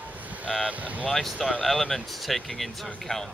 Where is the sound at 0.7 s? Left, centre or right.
Right.